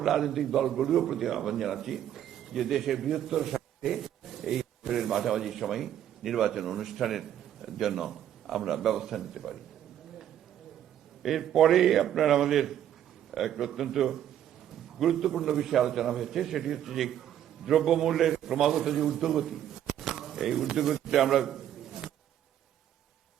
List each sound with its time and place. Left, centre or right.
0.0 s a man's voice: centre
11.2 s a man's voice: centre